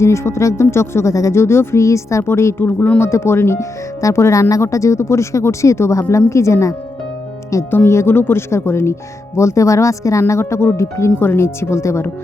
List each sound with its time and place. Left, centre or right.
0.0 s speech: left
2.6 s speech: left